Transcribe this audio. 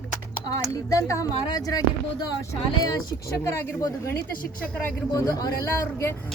ಅಲ್ಲಿದ್ದಂತಹ ಮಹಾರಾಜರಾಗಿರ್ಬೋದು, ಆ ಶಾಲೆಯ ಶಿಕ್ಷಕರಾಗಿರ್ಬೋದು, ಗಣಿತ ಶಿಕ್ಷಕರಾಗಿರ್ಬೋದು, ಅವರೆಲ್ಲ ಅವ್ರಿಗೆ.